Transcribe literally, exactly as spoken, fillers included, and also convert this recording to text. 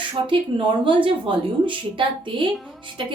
সঠিক নর্মাল যে ভলিউম সেটাতে সেটাকে।